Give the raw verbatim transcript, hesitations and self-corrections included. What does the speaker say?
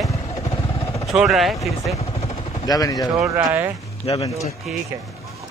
छोड़ रहा है फिर से। जाবে नहीं, जाবে। छोड़ रहा है। जाবে। तो ठीक है।